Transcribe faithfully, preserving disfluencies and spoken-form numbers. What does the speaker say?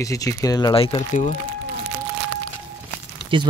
किसी चीज के लिए लड़ाई करते हुए। किस।